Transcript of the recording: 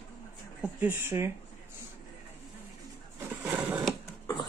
Подпиши.